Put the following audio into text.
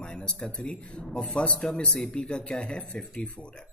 Minus का 3, और first term इस एपी का क्या है 54 है।